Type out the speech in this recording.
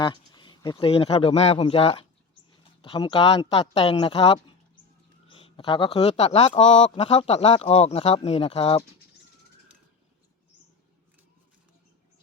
FC นะครับเดี๋ยวแม่ผมจะ ทำการตัดแต่งนะครับ ก็คือตัดรากออกนะครับ ตัดรากออกนะครับนี่นะครับ